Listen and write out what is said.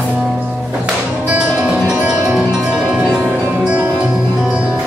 (no speech)